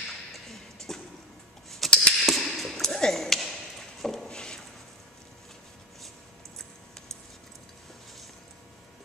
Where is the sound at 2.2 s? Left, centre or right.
Centre.